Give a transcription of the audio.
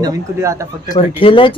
नवीन कुठे आता फक्त पण खेळायची.